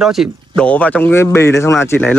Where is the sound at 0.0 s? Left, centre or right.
Centre.